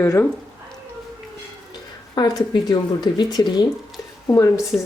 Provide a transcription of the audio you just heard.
Artık videomu burada bitireyim. Umarım siz